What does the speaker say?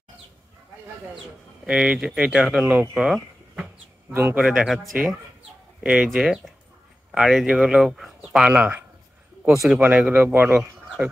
এই যে এইটা হলো নৌকা, জুম করে দেখাচ্ছি। এই যে, আর এই যেগুলো পানা, কচুরি পানা, এগুলো বড়।